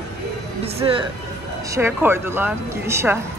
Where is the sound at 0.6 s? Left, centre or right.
Centre.